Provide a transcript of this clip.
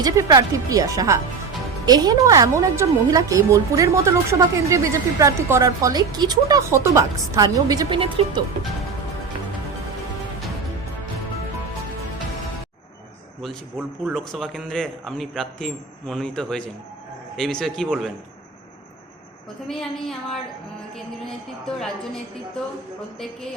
BJP প্রার্থী প্রিয়া সাহা। এহেন এমন একজন মহিলাকে বোলপুরের মতো লোকসভা কেন্দ্রে বিজেপি প্রার্থী করার ফলে কিছুটা হতবাক স্থানীয় বিজেপি নেতৃত্ব। বলছি, বোলপুর লোকসভা কেন্দ্রে আপনি প্রার্থী মনোনীত হয়েছেন, এই বিষয়ে কি বলবেন? প্রথমেই আমি আমার কেন্দ্রীয় নেতৃত্ব, রাজ্য নেতৃত্ব প্রত্যেককেই।